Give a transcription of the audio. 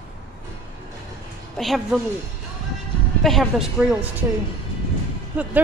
They have those grills too. Look, they're